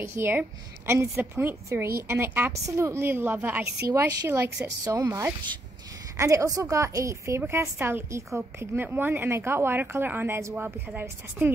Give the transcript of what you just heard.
Here, and it's the 0.3, and I absolutely love it. I see why she likes it so much. And I also got a Faber-Castell Ecopigment one, and I got watercolor on that as well because I was testing